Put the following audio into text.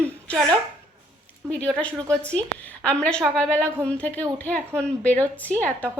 চলো ভিডিওটা শুরু করছি। আমরা সকালবেলা ঘুম থেকে উঠে এখন বেরোচ্ছি, আর তখন।